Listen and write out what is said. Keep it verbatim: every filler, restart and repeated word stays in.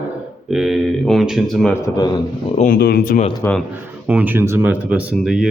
E, on ikinci mərtəbənin, on dördüncü mərtəbənin on ikinci mərtəbəsində.